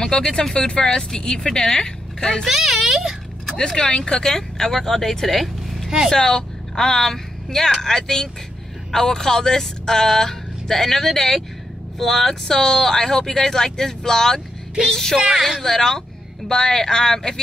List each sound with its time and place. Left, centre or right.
0.0 s speech: left
2.4 s a sound: centre
3.5 s speech: left; by 5.9 s centre
6.1 s a woman's voice: left; by 12.4 s centre
12.4 s speech: centre
15.1 s speech: right
15.6 s speech: centre